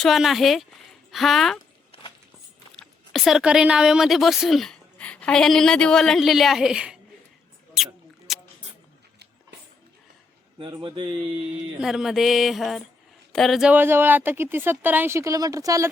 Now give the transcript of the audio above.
श्वान आहे हा, सरकारी नावेमध्ये बसून हा यांनी नदी ओलांडलेली आहे. नर्मदे. नर्मदे हर. तर जवळजवळ आता किती 70-80 किलोमीटर चालत.